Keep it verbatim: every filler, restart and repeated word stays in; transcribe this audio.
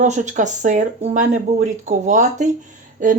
Трошечка сир, у мене був рідковатий.